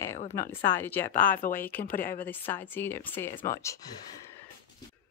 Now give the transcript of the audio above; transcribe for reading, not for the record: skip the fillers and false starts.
We've not decided yet, but either way you can put it over this side so you don't see it as much. Yeah.